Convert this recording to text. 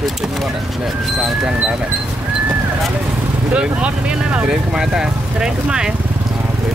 ជួយទិញគាត់នេះផ្សារទាំងដែរនេះ គ្រឿងសមុទ្រមានដែរបង ត្រេនខ្មែរតែ ត្រេនខ្មែរ។